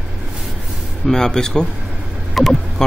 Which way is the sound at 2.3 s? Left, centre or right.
Centre.